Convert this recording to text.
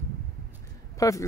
Perfect.